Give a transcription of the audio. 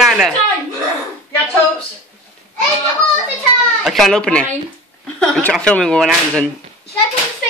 Banana. Yeah, toast. It's the water time. I can't open it. I'm filming with one hand and.